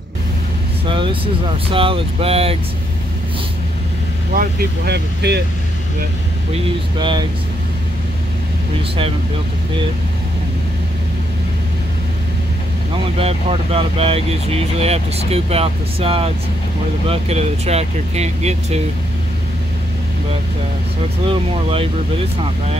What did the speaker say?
So this is our silage bags. A lot of people have a pit, but we use bags. We just haven't built a pit. The only bad part about a bag is you usually have to scoop out the sides where the bucket of the tractor can't get to. But so it's a little more labor, but it's not bad.